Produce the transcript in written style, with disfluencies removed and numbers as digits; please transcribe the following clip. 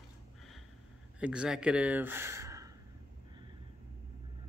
Executive.